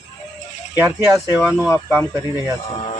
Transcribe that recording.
ક્યારથી આ સેવાનું આપ કામ કરી રહ્યા છો?